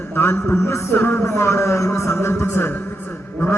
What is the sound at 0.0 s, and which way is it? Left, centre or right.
Speech, left.